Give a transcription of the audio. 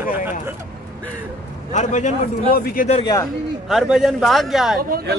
हरभजन को ढूंढो अभी किधर गया, हरभजन भाग गया।